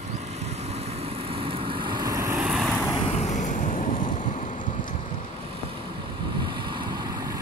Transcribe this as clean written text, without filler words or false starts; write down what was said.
(no speech)